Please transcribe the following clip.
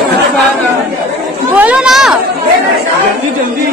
बोलो ना। जल्दी जल्दी।